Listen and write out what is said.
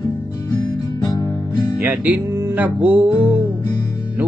Ya din nabu.